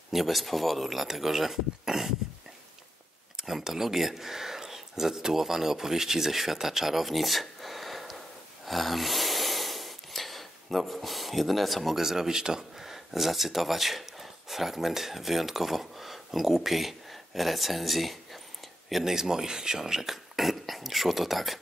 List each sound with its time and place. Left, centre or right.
0.1 s speech: centre
3.3 s speech: centre
7.1 s a sound: centre
12.0 s speech: centre
12.7 s speech: centre
19.1 s speech: centre
20.3 s speech: centre